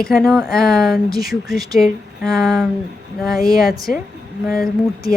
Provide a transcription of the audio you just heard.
এখানেও যিশু খ্রিস্টের আছে মূর্তি।